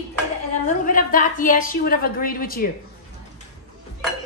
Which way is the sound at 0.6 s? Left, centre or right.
Left.